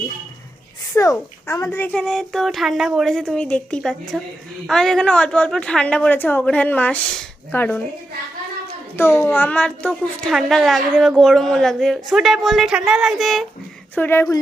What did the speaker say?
So আমাদের এখানে তো ঠান্ডা পড়েছে, তুমি দেখতেই পাচ্ছ। আমাদের এখানে অল্প অল্প ঠান্ডা পড়েছে, অঘ্রাণ মাস কারণ। তো আমার তো খুব ঠান্ডা লাগছে বা গরমও লাগছে। সোয়েটার পরলে ঠান্ডা লাগছে, সোয়েটার খুললে।